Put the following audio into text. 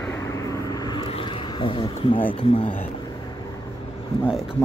ខ្មែរខ្មែរខ្មែរ។